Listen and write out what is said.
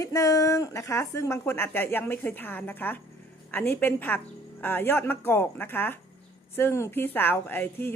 นิดนึงนะคะ ซึ่งบางคนอาจจะยังไม่เคยทานนะคะ อันนี้เป็นผัก ยอดมะกอกนะคะ ซึ่งพี่สาวที่